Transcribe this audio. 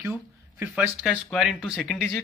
Cube, फिर first का square into second digit.